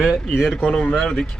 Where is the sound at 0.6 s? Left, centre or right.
Left.